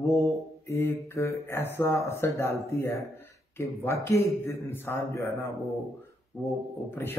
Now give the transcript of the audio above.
वो एक ऐसा असर डालती है कि वाकई इंसान जो है ना वो परेशान।